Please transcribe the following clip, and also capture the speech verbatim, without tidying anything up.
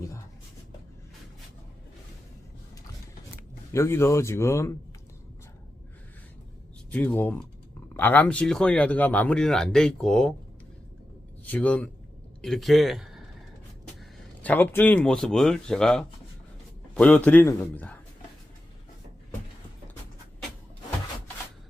여기도 지금 지금 뭐 마감 실리콘이라든가 마무리는 안 돼 있고 지금 이렇게 작업 중인 모습을 제가 보여드리는 겁니다.